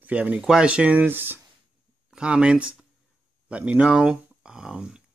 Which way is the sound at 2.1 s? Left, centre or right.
Centre.